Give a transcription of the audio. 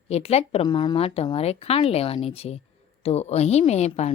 એટલા જ પ્રમાણમાં તમારે ખાંડ લેવાની છે. તો અહીં મેં